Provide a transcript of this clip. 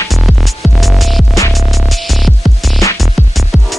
(no speech)